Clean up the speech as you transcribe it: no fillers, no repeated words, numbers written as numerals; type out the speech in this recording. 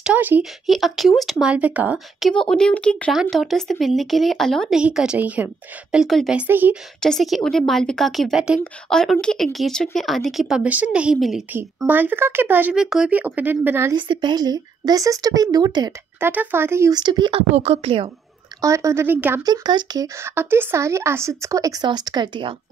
Story, he accused Malvika कि वो उन्हें उनकी ग्रैंड डॉटर से मिलने के लिए अलाउ नहीं कर रही हैं, बिल्कुल वैसे ही जैसे कि उन्हें मालविका की वेडिंग और उनकी एंगेजमेंट में आने की परमिशन नहीं मिली थी। मालविका के बारे में कोई भी ओपिनियन बनाने से पहले this is to be noted that her father used to be a poker player और उन्होंने गैम्बलिंग करके अपने सारे एसेट्स को एग्जॉस्ट कर दिया।